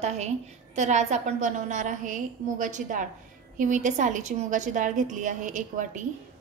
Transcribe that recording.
आहे. तर आज आपण बनवणार आहे मुगाची डाळ. ही मी इथे सालीची मुगाची डाळ घेतली आहे एक वाटी.